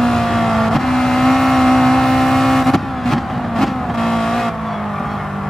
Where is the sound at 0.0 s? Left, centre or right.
Centre.